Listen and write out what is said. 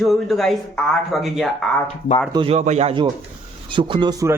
જોયું તો ગાઈસ 8 વાગે ગયા, 8 12. તો જો ભાઈ, આ જો સુખનો સૂરજ.